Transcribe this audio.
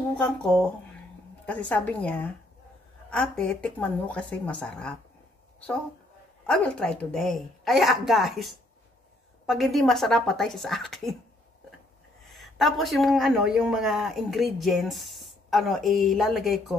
Sinubukan ko, kasi sabi niya, "Ate, tikman mo kasi masarap." So, I will try today. Kaya guys, pag hindi masarap, patay siya sa akin. Tapos yung ano, yung mga ingredients, ano, ilalagay ko.